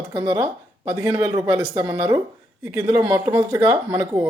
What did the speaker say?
పథకం ద్వారా 15,000 రూపాయలు ఇస్తామన్నారు. ఇక ఇందులో మొట్టమొదటిగా మనకు